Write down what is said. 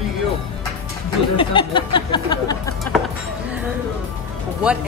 What